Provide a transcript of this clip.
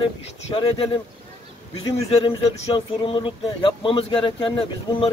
istişare edelim. Bizim üzerimize düşen sorumluluk ne? Yapmamız gereken ne? Biz bunları